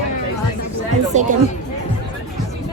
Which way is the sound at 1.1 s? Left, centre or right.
Centre.